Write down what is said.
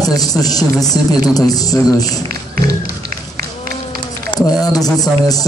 Też coś się wysypie tutaj z czegoś. To ja dorzucam jeszcze.